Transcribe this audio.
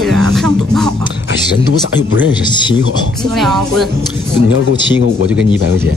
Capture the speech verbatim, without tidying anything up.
看我多不好啊！哎，人多咋又不认识？亲一口。亲不了，滚！你要给我亲一口，我就给你一百块钱。